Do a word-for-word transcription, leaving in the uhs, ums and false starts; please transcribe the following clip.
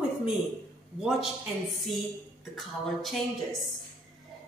With me, watch and see the color changes.